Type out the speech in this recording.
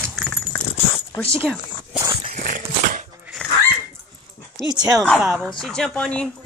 Where'd she go? You tell him, Fievel. She jump on you?